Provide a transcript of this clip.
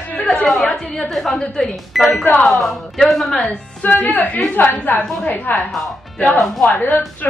这个前提要建立在对方就对你帮你跨门，就会慢慢。所以那个晕船仔不可以太好，要很坏，就是最。